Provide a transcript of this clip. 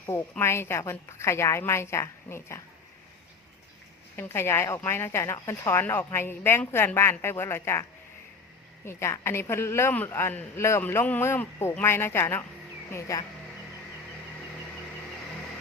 ปลูกไม้จ้ะเพิ่นขยายไม้จ้ะนี่จ้ะ เพิ่นขยายออกไม้เนาะจ้ะเนาะเพิ่นถอนออกให้แบ่งเพื่อนบ้านไปเบิดแล้วจ้ะ นี่จ้ะอันนี้เพิ่นเริ่มลงมือปลูกไม้เนาะจ้ะเนาะนี่จ้ะ